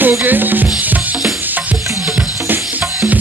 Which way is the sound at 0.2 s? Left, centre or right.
Right.